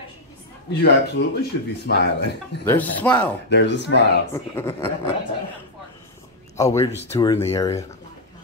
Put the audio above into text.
You absolutely should be smiling. There's a smile. There's a smile. Oh, we're just touring the area.